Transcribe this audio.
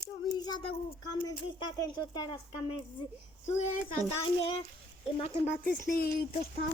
To mi zadał kamerzysta, ten co teraz kamerzystuje zadanie matematyczne i dostał.